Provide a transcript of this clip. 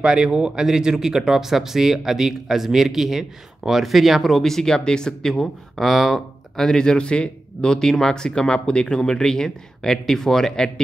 पा रहे हो अनरिजर्व की कट ऑफ सबसे अधिक अजमेर की है। और फिर यहाँ पर ओबीसी की आप देख सकते हो अनरिजर्व से 2-3 मार्क्स ही कम आपको देखने को मिल रही है, 84, 80।